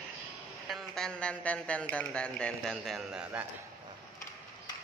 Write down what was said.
Ten ten ten ten ten ten ten ten ten ten. Đó.